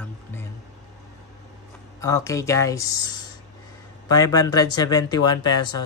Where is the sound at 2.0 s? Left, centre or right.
Centre.